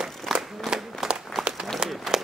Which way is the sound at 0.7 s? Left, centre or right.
Centre.